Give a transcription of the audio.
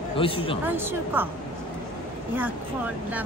来週じゃない？来週か。いや、これ。